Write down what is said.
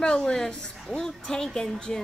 Turbolift blue tank engine.